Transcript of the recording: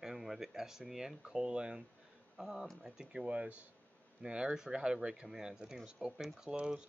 And where the S in the end, colon, I think it was, man, I already forgot how to write commands. I think it was open, close,